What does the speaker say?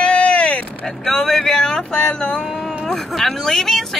Let's go, baby. I don't want to fly alone. I'm leaving so